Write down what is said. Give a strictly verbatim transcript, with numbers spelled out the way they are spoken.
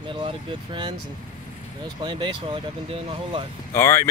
Met a lot of good friends, and you know, just playing baseball like I've been doing my whole life. All right, man.